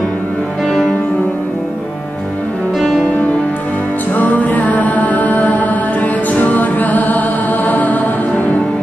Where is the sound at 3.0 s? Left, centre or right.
Left.